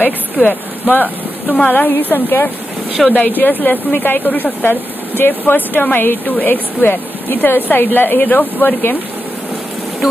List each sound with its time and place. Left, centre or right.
0.5 s a woman's voice: left
3.1 s speech: left
6.2 s speech: left